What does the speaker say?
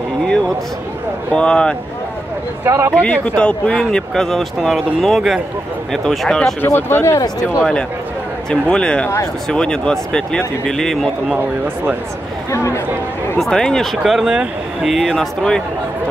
И вот по крику толпы мне показалось, что народу много. Это очень хороший результат для фестиваля. Тем более, что сегодня 25 лет юбилей Мото Малоярославец. Настроение шикарное и настрой.